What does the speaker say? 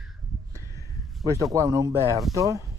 Questo qua è un Umberto.